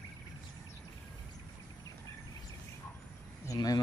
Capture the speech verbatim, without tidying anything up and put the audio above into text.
Yan, may